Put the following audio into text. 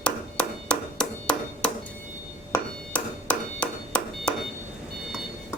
(no speech)